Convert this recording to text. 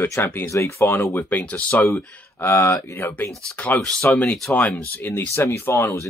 A Champions League final. We've been to been close so many times in the semi-finals,